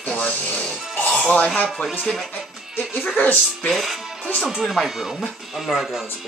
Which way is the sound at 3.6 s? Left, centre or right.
Centre.